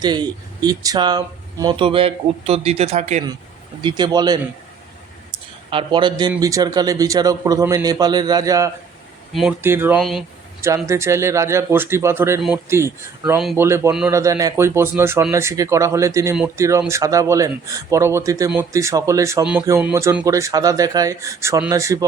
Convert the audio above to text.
ইচ্ছা মোতাবেক উত্তর দিতে বলেন। আর পরের দিন বিচারকালে বিচারক প্রথমে নেপালের রাজা মূর্তির রং জানতে চাইলে রাজা কষ্টি পাথরের মূর্তি রং বলে বর্ণনা দেন। একই প্রশ্ন সন্ন্যাসীকে করা হলে তিনি মূর্তির রং সাদা বলেন। পরবর্তীতে মূর্তি সকলের সম্মুখে উন্মোচন করে সাদা দেখায় সন্ন্যাসী।